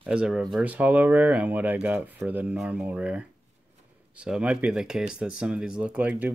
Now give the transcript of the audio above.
as a reverse holo rare and what I got for the normal rare. So it might be the case that some of these look like